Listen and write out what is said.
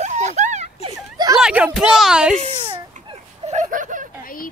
Like a boss!